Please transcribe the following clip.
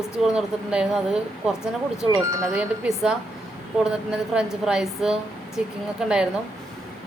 കൊടു കൊടുത്തിട്ടുണ്ടായിരുന്നു. അത് കുറച്ച് തന്നെ കുടിച്ചുള്ളൂ. പിന്നെ അത് കഴിഞ്ഞിട്ട് പിസ്സ കൊടുത്തിട്ടുണ്ടായിരുന്നു, French fries, chicken ഒക്കെ ഉണ്ടായിരുന്നു.